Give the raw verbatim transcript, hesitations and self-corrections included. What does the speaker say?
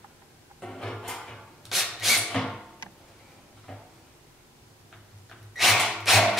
(no speech)